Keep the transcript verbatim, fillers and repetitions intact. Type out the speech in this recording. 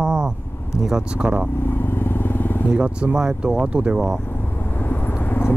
にがつから。にがつまえと後ではこ